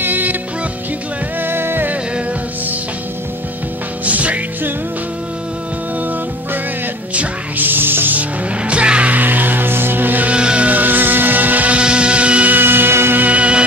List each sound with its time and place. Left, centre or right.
0.0 s music: right
1.4 s music: right
4.0 s music: right
7.5 s music: right
8.1 s music: right
9.1 s music: right
10.2 s music: right
10.7 s music: right
11.7 s music: right
12.4 s music: right
13.2 s music: right